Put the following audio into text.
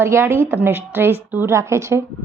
વરિયાળી તમને સ્ટ્રેસ દૂર રાખે છે.